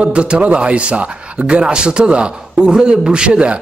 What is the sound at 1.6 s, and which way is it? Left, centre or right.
A man's voice, right.